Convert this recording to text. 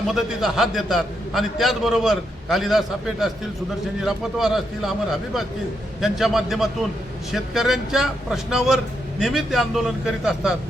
मदतीचा हात देतात आणि त्याचबरोबर कालिदास आपेट असतील, सुदर्शनजी रापतवार असतील, अमर हबीब असतील, यांच्या माध्यमातून शेतकऱ्यांच्या प्रश्नावर नेहमी ते आंदोलन करीत असतात.